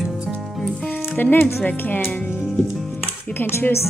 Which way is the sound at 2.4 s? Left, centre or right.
Centre.